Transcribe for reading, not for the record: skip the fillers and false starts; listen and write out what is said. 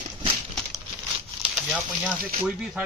ये आप यहाँ से कोई भी साड़ी।